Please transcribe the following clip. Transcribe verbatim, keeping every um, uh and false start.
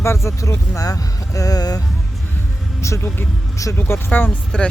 Bardzo trudne przy, długi, przy długotrwałym stresie.